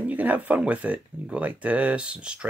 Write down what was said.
And you can have fun with it. You can go like this and stretch.